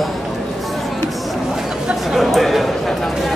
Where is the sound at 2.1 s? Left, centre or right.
Centre.